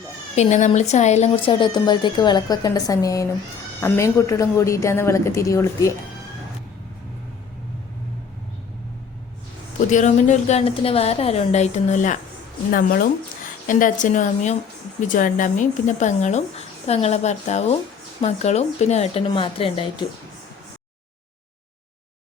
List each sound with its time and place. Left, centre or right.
0.3 s a woman's voice: left; by 5.9 s centre
9.9 s speech: left